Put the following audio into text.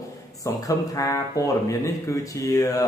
សង្ឃឹមថាព័ត៌មាននេះគឺជា